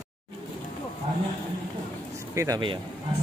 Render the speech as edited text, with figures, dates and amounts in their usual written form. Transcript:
Sepi tapi ya.